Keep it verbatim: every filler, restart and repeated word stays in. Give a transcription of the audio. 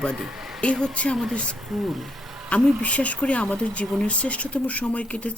এ হচ্ছে আমাদের স্কুল। আমি বিশ্বাস করি আমাদের জীবনের শ্রেষ্ঠতম সময় কেটেছে।